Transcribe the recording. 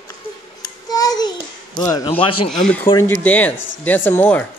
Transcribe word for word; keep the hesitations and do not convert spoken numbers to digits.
Daddy. What? I'm watching, I'm recording your dance. Dance some more.